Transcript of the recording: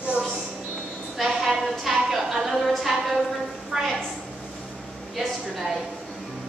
Worse. They had an attack, another attack over in France yesterday.